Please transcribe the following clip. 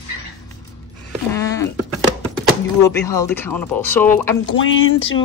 And you will be held accountable. So I'm going to